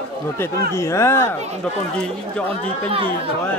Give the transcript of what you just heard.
Luag tej tub ncig na, tub nrog koj ncig ib nco ob ncig peb ncig.